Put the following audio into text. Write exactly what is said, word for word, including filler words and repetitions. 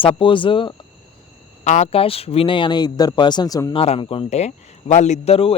Suppose Akash, Vinay అనే ఇద్దరు persons ఉన్నారనుకుంటే, వాళ్ళిద్దరూ.